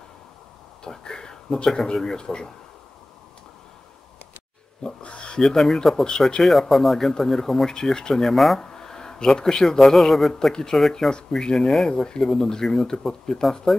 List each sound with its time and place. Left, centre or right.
0.8 s speech: centre
5.0 s a sound: left
5.4 s speech: centre
8.5 s speech: centre
10.5 s speech: centre